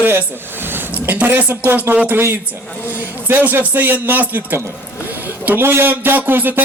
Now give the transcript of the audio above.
Інтересам кожного українця. Це вже все є наслідками. Тому я вам дякую за те.